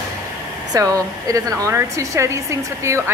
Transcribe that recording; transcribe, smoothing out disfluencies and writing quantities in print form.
So it is an honor to share these things with you.